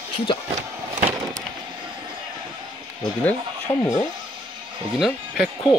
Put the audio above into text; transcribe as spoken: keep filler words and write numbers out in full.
주작, 여기는 현무, 여기는 백호.